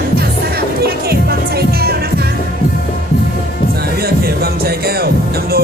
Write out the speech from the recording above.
กัดสหวิทยาเขตวังชัยแก้วนะคะ สหวิทยาเขตวังชัยแก้วนำโดย